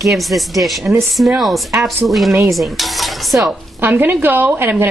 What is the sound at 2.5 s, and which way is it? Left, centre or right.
Stir, centre.